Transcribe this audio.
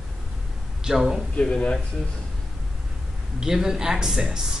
Joel? Given access. Given access.